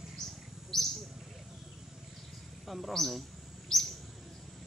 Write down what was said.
Pam roh này.